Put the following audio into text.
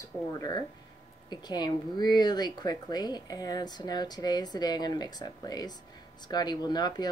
Order. It came really quickly, and so now today is the day I'm going to mix up glaze. Scotty will not be